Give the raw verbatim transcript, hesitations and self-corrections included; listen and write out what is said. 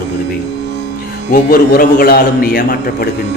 பெறுவேன். ஒவ்வொரு உறவுகளாலும் நீ ஏமாற்றப்படுகின்ற.